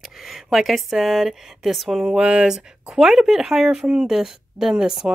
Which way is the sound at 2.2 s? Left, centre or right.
Centre.